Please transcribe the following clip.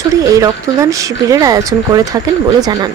এই রক্তদান শিবিরের আয়োজন করে থাকেন বলে জানান।